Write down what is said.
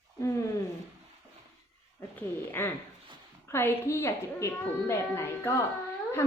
โอเค อ่ะ ใครที่อยากจะเก็บผมแบบไหนก็ทำ